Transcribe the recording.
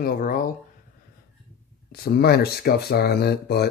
Overall, some minor scuffs on it, but